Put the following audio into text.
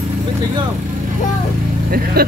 Biết tính không? Không.